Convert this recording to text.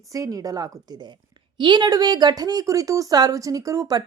ನೀಡಲಾಗುತ್ತಿದೆ. ಈ ನಡುವೆ ಘಟನೆ ಕುರಿತು ಸಾರ್ವಜನಿಕರು.